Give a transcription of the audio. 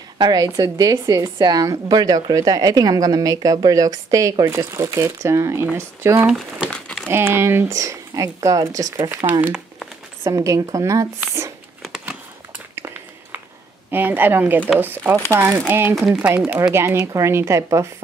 Alright, so this is burdock root. I think I'm gonna make a burdock steak or just cook it in a stew. And I got, just for fun, some ginko nuts. And I don't get those often, and couldn't find organic or any type of